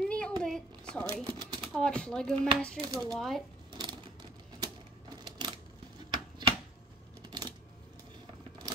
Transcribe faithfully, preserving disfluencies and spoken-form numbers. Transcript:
Nailed it. Sorry. I watch Lego Masters a lot.